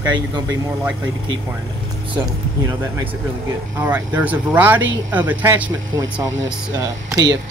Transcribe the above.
Okay, you're going to be more likely to keep wearing it. So, you know, that makes it really good. All right, there's a variety of attachment points on this PFD.